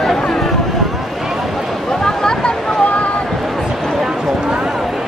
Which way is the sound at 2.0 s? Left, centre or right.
Left.